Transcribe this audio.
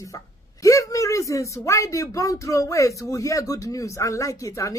Give me reasons why the born throwaways will hear good news and like it and.